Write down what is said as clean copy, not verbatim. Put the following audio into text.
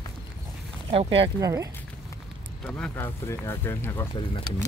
É o que é aquilo ali? Tá vendo aquele negócio ali naquele